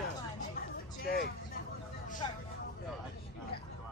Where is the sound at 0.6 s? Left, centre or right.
Left.